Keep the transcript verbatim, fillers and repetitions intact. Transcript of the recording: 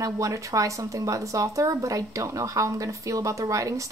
I want to try something by this author, but I don't know how I'm gonna feel about the writing style.